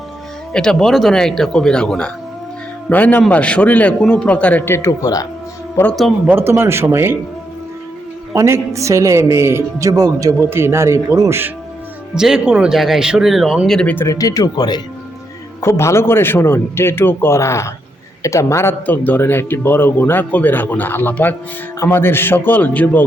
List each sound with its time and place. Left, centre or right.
0.5 s a man's voice: centre
2.9 s a man's voice: left
4.7 s a man's voice: left
6.3 s speech: right
8.3 s speech: right
10.5 s speech: right
12.1 s speech: centre
14.1 s speech: left
15.6 s a man's voice: left
18.9 s speech: left